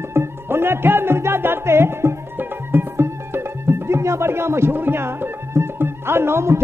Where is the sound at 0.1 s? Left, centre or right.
Right.